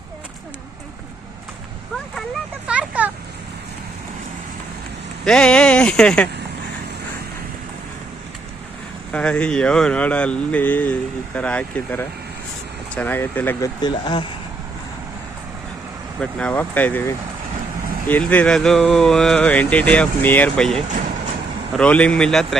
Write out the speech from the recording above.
Park. ಏ ಏ, ಅಯ್ಯೋ, ನೋಡ, ಅಲ್ಲಿ ಈ ಥರ ಹಾಕಿದ್ದಾರೆ. ಚೆನ್ನಾಗೈತೆ ಇಲ್ಲ ಗೊತ್ತಿಲ್ಲ, ಬಟ್ ನಾವು ಹೋಗ್ತಾ ಇದ್ದೀವಿ. ಇಲ್ದಿರೋದು NTTF near by rolling mill ಹತ್ರ.